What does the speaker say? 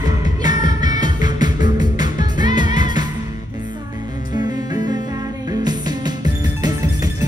You're a mess, a mess. The silent where we live without AC. This is the